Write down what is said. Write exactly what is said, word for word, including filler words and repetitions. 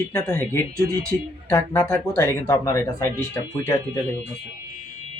ঠিক না থাকে, গেট যদি ঠিকঠাক না থাকবো তাহলে কিন্তু আপনার এটা সাইড ডিস্টার্ব ফুইটা টুইটা যাবে মসফেট।